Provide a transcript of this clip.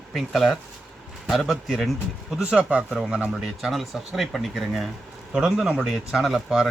Pink colour 62. புதுசாக பார்க்குறவங்க நம்மளுடைய சேனலை சப்ஸ்கிரைப் பண்ணிக்கிறேங்க. தொடர்ந்து நம்மளுடைய சேனலை பாருங்கள்.